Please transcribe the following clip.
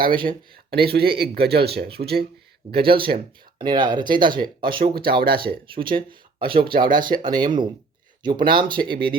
આવે છે અને એ શું છે? એ ગઝલ છે. શું છે? ગઝલ છે. અને એના રચયિતા છે અશોક ચાવડા છે. શું છે? અશોક ચાવડા છે. અને એમનું જે ઉપનામ છે એ બેદી.